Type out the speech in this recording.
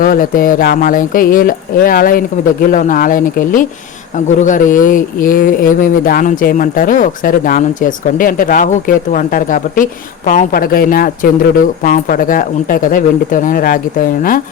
లేకపోతే రామాలయంకో ఏ ఆలయానికి మీ దగ్గరలో ఉన్న ఆలయానికి వెళ్ళి గురుగారు ఏమేమి దానం చేయమంటారో ఒకసారి దానం చేసుకోండి. అంటే రాహు కేతు అంటారు కాబట్టి పాము పడగైనా చంద్రుడు పాము పడగ ఉంటాయి కదా, వెండితోనైనా రాగితోనైనా.